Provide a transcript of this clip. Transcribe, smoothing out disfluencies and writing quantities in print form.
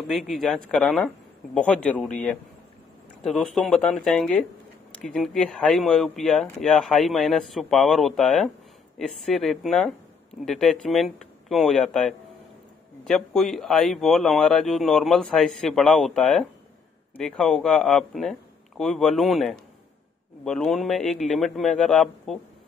पर्दे की जांच कराना बहुत ज़रूरी है। तो दोस्तों हम बताना चाहेंगे कि जिनके हाई मायोपिया या हाई माइनस जो पावर होता है, इससे रेटिना डिटैचमेंट क्यों हो जाता है। जब कोई आई बॉल हमारा जो नॉर्मल साइज से बड़ा होता है, देखा होगा आपने, कोई बलून है, बलून में एक लिमिट में अगर आप